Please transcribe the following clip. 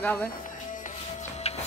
Gabe.